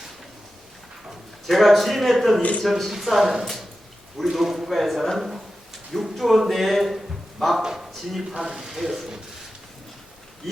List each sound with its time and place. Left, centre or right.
1.5 s speech: centre
3.4 s a man's voice: centre
7.6 s speech: centre
7.9 s speech: centre
8.3 s speech: centre
10.4 s speech: centre